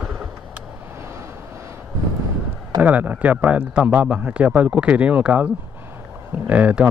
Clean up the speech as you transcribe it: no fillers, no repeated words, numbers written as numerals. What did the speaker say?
Aí, galera, aqui é a praia de Tambaba, aqui é a praia do Coqueirinho, no caso. Tem uma